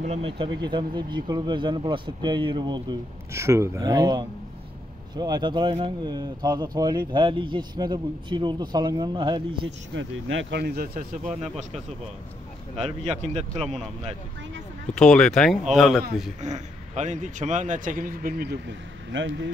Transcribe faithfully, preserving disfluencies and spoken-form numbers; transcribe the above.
Bilan maktabga ketamiz deb yiqilib o'zlarini bulashtirgan yeri bo'ldi. Shu-da. Shu aytadilar, e, toza tualet hali ishga tushmadi, bu uch yil oldi solinganidan hali ishga tushmadi. Na kanalizatsiyasi bor, na boshqasi bor. Hali bir yaqinda etdilar buni buni aytib. Bu tualet hang davlatniki. Hali endi kima nachakimizni bilmaydik biz. Ne endi.